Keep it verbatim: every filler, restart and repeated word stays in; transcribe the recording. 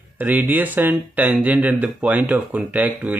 Radius and tangent at the point of contact will